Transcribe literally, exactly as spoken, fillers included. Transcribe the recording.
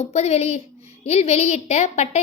முப்பது இல் வெளியிட்ட பட்ட.